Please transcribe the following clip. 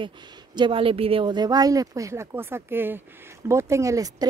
Llevarles videos de baile, pues la cosa que boten el estrés.